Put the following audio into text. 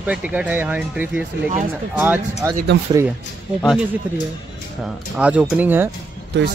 पे टिकट है यहाँ एंट्री फीस, लेकिन आज एकदम फ्री है। ओपनिंग ऐसी फ्री है। हाँ, आज ओपनिंग है तो।